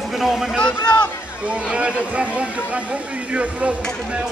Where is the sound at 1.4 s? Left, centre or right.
Right.